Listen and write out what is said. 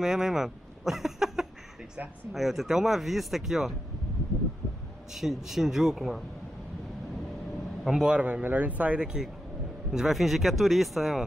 Mesmo, hein, mano? Tem que ser assim. Aí, ó, tem até uma vista aqui, ó. Shinjuku, mano. Vambora, mano. Melhor a gente sair daqui. A gente vai fingir que é turista, né, mano?